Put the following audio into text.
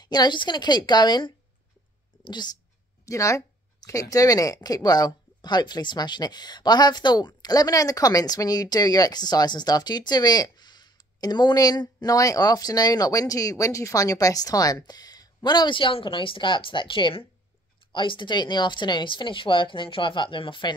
You know, just going to keep going. Just, you know, keep doing it. Keep, well, hopefully smashing it. But I have thought, let me know in the comments when you do your exercise and stuff. Do you do it in the morning, night or afternoon? Like, when do you find your best time? When I was younger and I used to go up to that gym, I used to do it in the afternoon. I used to finish work and then drive up there with my friend.